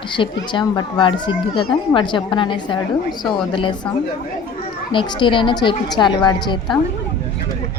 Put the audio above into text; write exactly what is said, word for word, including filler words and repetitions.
చేపించాం. But వాడి సిగ్గు కదా, వాడు చెప్పను అనేసాడు. సో వదిలేసాం. నెక్స్ట్ ఇయర్ అయినా చేపించాలి వాడి చేత.